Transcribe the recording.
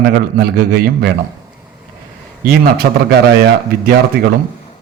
നൽകുകയും വേണം. ഈ നക്ഷത്രക്കാരായ വിദ്യാർത്ഥികളും.